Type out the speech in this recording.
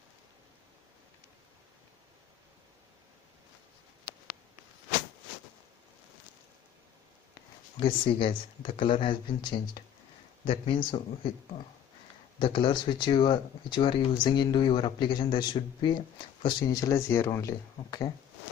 Okay, see guys, the color has been changed. That means the colors which you are using into your application, that should be first initialized here only. Okay.